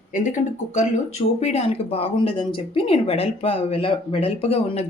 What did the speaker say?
ఎందుకంటే కుక్కర్లో చూపించడానికి బాగుండదని చెప్పి నేను వెడల్పుగా ఉన్న.